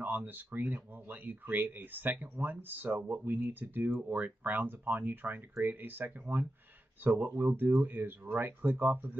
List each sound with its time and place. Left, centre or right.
0.0 s speech: right